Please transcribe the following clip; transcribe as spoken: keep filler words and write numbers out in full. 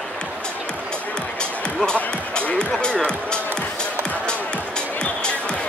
うわ、すごいね。